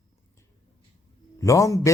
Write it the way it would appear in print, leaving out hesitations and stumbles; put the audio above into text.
Long.